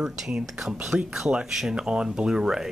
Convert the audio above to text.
13th Complete Collection on Blu-ray.